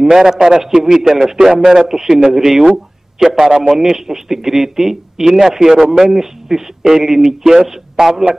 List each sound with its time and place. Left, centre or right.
0.0 s a man's voice: centre